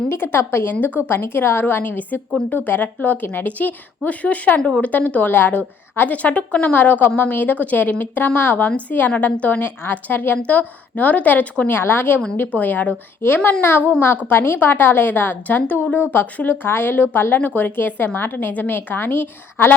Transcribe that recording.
తిండికి తప్ప ఎందుకూ పనికిరారు అని విసుక్కుంటూ పెరట్లోకి నడిచి ఉష్ ఉష్ అంటూ ఉడతను తోలాడు. అది చటుక్కున మరో కొమ్మ మీదకు చేరి మిత్రమా వంశీ అనడంతోనే ఆశ్చర్యంతో నోరు తెరుచుకుని అలాగే ఉండిపోయాడు. ఏమన్నావు? మాకు పనీ పాటా లేదా? జంతువులు, పక్షులు కాయలు, పళ్ళను కొరికేసే మాట నిజమే కానీ అలా